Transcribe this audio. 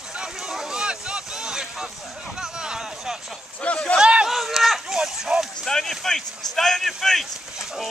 Go on, Tom. Stay on your feet. Stay on your feet.